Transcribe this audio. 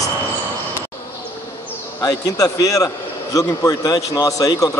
Aí, quinta-feira, jogo importante nosso aí contra